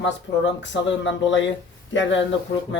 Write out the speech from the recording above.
Program kısalığından dolayı diğerlerinde kurutmaya.